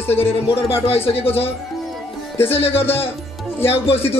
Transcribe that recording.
त्यस्तै गरेर मोटर बाटो आइसकेको छ। त्यसैले गर्दा यहाँ उपस्थित।